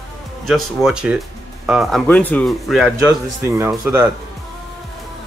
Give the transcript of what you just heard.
Just watch it. I'm going to readjust this thing now so that.